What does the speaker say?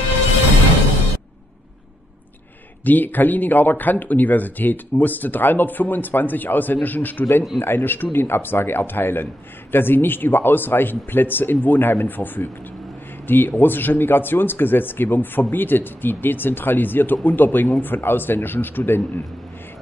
Die Kaliningrader Kant-Universität musste 325 ausländischen Studenten eine Studienabsage erteilen, da sie nicht über ausreichend Plätze in Wohnheimen verfügt. Die russische Migrationsgesetzgebung verbietet die dezentralisierte Unterbringung von ausländischen Studenten.